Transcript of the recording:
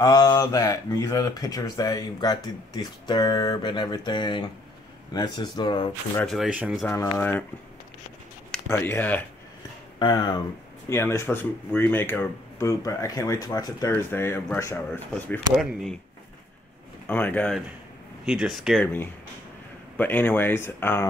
All that. And these are the pictures that you've got to disturb and everything. And that's just little congratulations on all that. But yeah. Yeah, and they're supposed to remake a boot, but I can't wait to watch it Thursday of Rush Hour. It's supposed to be funny. Oh my god. He just scared me. But anyways,